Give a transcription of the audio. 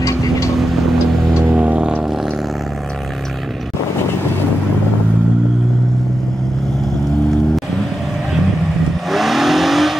(no speech)